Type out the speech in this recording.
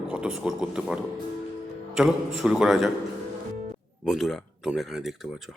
কত স্কোর করতে পারো। চলো শুরু করা যাক। বন্ধুরা, তোমরা এখানে দেখতে পাচ্ছ।